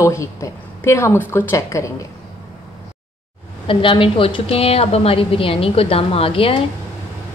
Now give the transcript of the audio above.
Heat पे। फिर हम उसको चेक करेंगे। 15 मिनट हो चुके हैं। अब हमारी बिरयानी को दम आ गया है।